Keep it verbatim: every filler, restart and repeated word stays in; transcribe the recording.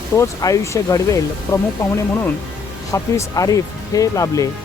तोच आयुष्य घडवेल. प्रमुख पाहुणे म्हणून हाफिज आरिफ हे लाभले.